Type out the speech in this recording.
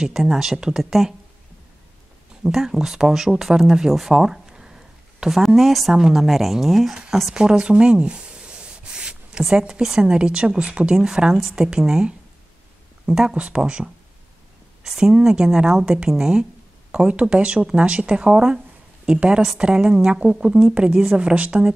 Нашето дете. Да, госпожо, отвърна Вилфор, това не е само намерение, а споразумение. Зет ви се нарича господин Франц Депине? Да, госпожо. Син на генерал Депине, който беше от нашите хора и бе разстрелян няколко дни преди завръщането.